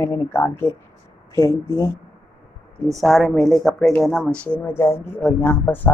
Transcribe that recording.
मैंने निकाल के फेंक दिए। ये सारे मैले कपड़े जो है ना मशीन में जाएंगे। और यहाँ पर।